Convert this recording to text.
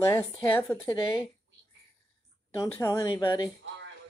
Last half of today. Don't tell anybody.